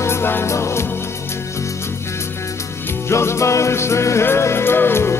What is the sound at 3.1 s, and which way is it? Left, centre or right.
Music, left.